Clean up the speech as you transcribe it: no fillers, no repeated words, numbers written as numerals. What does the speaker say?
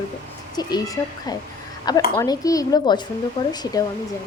যে এইসব খায়। আবার অনেকেই এগুলো পছন্দ করো, সেটাও আমি জানি।